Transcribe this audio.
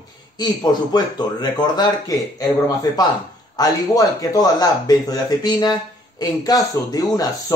Y por supuesto, recordar que el bromazepam, al igual que todas las benzodiazepinas, en caso de una